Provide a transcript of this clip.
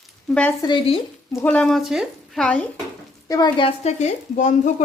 ব্যাস রেডি ভোলা মাছের ফ্রাই। এবার গ্যাসটাকে বন্ধ।